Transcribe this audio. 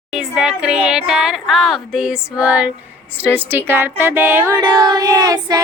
Is the creator of this world. సృష్టికర్త దేవుడు.